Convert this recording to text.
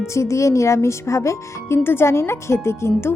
দিয়ে নিরামিষভাবে, কিন্তু জানি না খেতে কিন্তু।